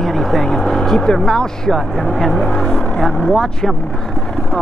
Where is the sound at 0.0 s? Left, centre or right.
Centre.